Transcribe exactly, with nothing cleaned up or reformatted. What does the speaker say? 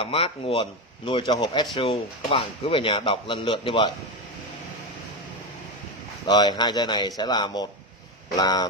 Mát nguồn nuôi cho hộp ét xê u. Các bạn cứ về nhà đọc lần lượt như vậy. Rồi hai dây này sẽ là một là.